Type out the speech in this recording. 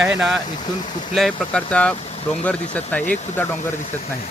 आहे ना, इथून कुठल्याही प्रकारचा डोंगर दिसत नाही, एक सुद्धा डोंगर दिसत नाही.